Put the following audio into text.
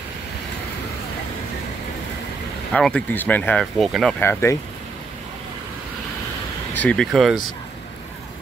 I don't think these men have woken up, have they? See, because